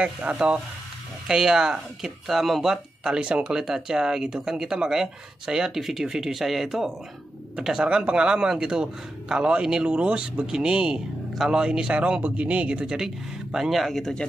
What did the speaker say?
Atau kayak kita membuat tali sengkelit aja gitu kan. Kita makanya saya di video-video saya itu berdasarkan pengalaman gitu. Kalau ini lurus begini, kalau ini serong begini gitu. Jadi banyak gitu.